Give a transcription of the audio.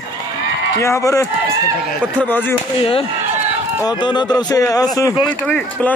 यहाँ पर पत्थरबाजी हो रही है और दोनों तरफ से आंसू।